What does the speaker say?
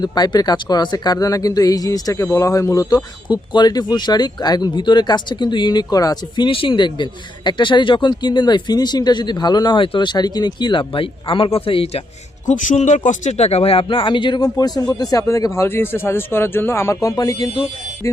পাইপের কাজ করা আছে, কারদানা কিন্তু এই জিনিসটাকে বলা হয় মূলত। খুব কোয়ালিটিফুল শাড়ি, একদম ভিতরে কাজটা কিন্তু ইউনিক করা আছে। ফিনিশিং দেখবেন, একটা শাড়ি যখন কিনবেন ভাই, ফিনিশিংটা যদি ভালো না হয় তাহলে শাড়ি কিনে কী লাভ ভাই? আমার কথা এইটা। খুব সুন্দর কষ্টের টাকা ভাই আপনার। আমি যেরকম পরিশ্রম করতেছি আপনাদেরকে ভালো জিনিসটা সাজেস্ট করার জন্য, আমার কোম্পানি কিন্তু।